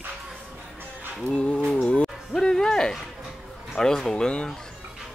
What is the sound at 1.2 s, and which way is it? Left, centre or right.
Speech, centre.